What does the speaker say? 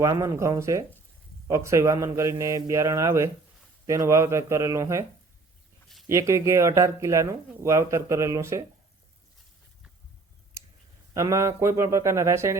વામન ઘઉં છે, અક્ષય વામન કરીને બિયારણ આવે તેનું વાવેતર કરેલું છે. એક વીઘે 18 કિલાનું વાવેતર કરેલું છે. આમાં કોઈ પણ પ્રકારના રાસાયણિક.